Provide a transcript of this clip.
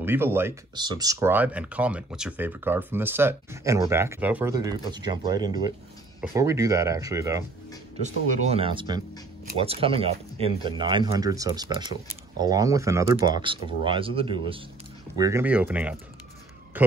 Leave a like, subscribe, and comment what's your favorite card from this set. And we're back. Without further ado, let's jump right into it. Before we do that, actually, though, just a little announcement. What's coming up in the 900 sub special, along with another box of Rise of the Duelist, we're going to be opening up.